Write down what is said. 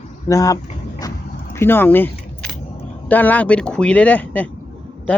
นะครับ พี่น้องนี่ ด้านล่างเป็นขุยเลยเด้เนี่ย ด้า